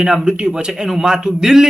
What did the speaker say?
મૃત્યુ પછી એનું માથું દિલ્હી.